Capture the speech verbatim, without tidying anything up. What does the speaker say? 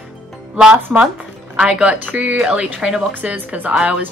Last month, I got two Elite Trainer boxes because I was